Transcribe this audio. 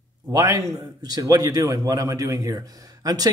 Why, you said, what are you doing? What am I doing here? I'm taking